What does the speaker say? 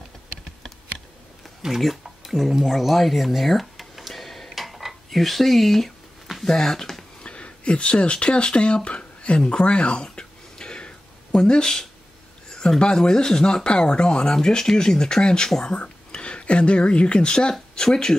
Let me get a little more light in there. You see that it says test amp and ground. When this, and by the way, this is not powered on, I'm just using the transformer. And there you can set switches.